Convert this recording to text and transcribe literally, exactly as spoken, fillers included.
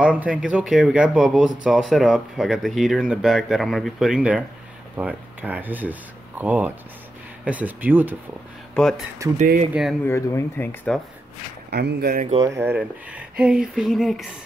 Bottom tank is okay. We got bubbles. It's all set up. I got the heater in the back that I'm gonna be putting there. But guys, this is gorgeous. This is beautiful. But today again, we are doing tank stuff. I'm gonna go ahead and, hey Phoenix.